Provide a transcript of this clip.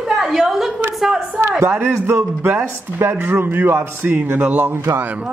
That, yo, look what's outside. That is the best bedroom view I've seen in a long time.